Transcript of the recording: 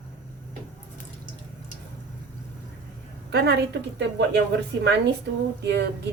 Kan hari tu kita buat yang versi manis tu, dia begini.